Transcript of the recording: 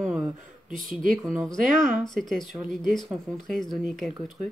Décidé qu'on en faisait un. Hein. C'était sur l'idée de se rencontrer, se donner quelques trucs.